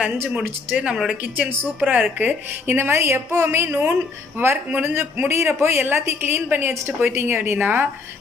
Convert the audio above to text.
Lunch முடிச்சுட்டு நம்மளோட kitchen சூப்பராக இருக்குது. இந்த மாதிரி எப்போவுமே நூன் ஒர்க் முடிகிறப்போ எல்லாத்தையும் க்ளீன் பண்ணி வச்சுட்டு போயிட்டீங்க அப்படின்னா.